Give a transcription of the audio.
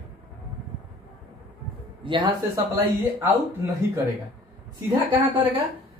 यहां से सप्लाई ये आउट नहीं करेगा, सीधा कहां करेगा?